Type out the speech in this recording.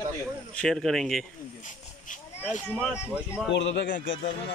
Share करेंगे।